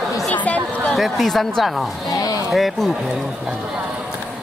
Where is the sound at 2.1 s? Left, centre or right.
Left.